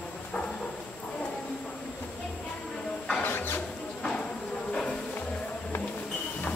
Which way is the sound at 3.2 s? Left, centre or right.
Left.